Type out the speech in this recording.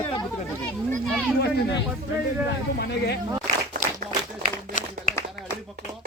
ಇದು ಮನೆಗೆ. ನಮ್ಮ ಉದ್ದೇಶ ಒಂದೇ, ನೀವೆಲ್ಲ ಚೆನ್ನಾಗಿ ಹಳ್ಳಿ ಮಕ್ಕಳು.